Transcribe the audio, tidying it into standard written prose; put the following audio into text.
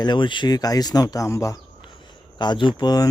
गेल्या वर्षी काहीच नव्हता आंबा, काजू पण.